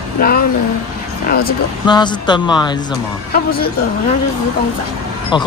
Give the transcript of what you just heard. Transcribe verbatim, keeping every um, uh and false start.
然后呢，还有这个。那它是灯吗？还是什么？它不是灯，好像就是公仔。哦。